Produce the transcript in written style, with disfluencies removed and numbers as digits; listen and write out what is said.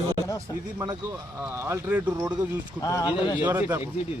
ఇది మనకు ఆల్టర్నేటివ్ రోడ్డుగా చూసుకుంటాం. ఎగ్జిట్.